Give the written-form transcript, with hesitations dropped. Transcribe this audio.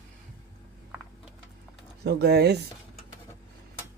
So guys,